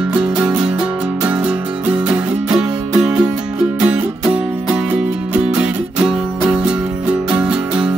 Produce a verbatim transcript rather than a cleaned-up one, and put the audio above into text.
(no speech)